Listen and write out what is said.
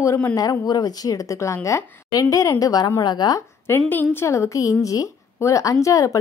1 மணி நேரம் ஊற வச்சு எடுத்துக்கலாங்க. ரெண்டே ரெண்டு வரமிளகா, 2 இன்ச் அளவுக்கு இஞ்சி, ஒரு 5-6.